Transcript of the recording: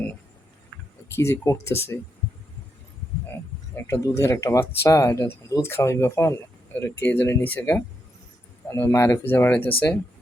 কি যে করতেছে। একটা দুধের একটা বাচ্চা, এটা দুধ খাওয়াইবে এখন, এটা কে জানে নিচে গা, মায়ের খুঁজে বেড়াইতেছে।